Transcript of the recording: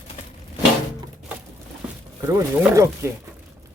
그리고 용접기.